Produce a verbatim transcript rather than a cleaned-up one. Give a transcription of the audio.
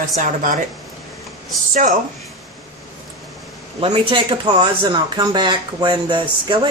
Out about it. So let me take a pause and I'll come back when the skillet